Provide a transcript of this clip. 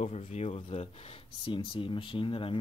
Overview of the CNC machine that I'm